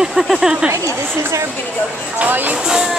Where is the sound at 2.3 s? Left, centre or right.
Right.